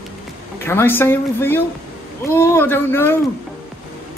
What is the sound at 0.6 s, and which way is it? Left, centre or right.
Speech, centre.